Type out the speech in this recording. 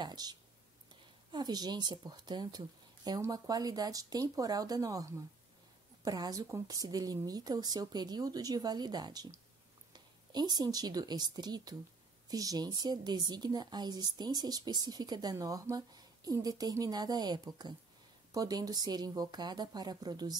A vigência, portanto, é uma qualidade temporal da norma, o prazo com que se delimita o seu período de validade. Em sentido estrito, vigência designa a existência específica da norma em determinada época, podendo ser invocada para produzir